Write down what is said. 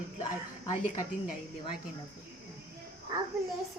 ಅಲ್ಲಿ కటింగ్ ಇಲ್ಲಿ వాకింగ్.